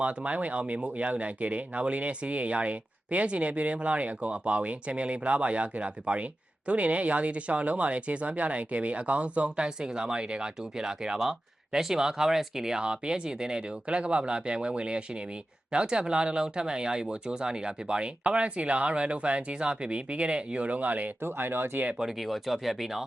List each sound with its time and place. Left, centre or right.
0.0 s speech: right
9.6 s speech: right
10.4 s speech: right
12.8 s speech: right
13.8 s speech: right
20.7 s speech: right
22.2 s speech: centre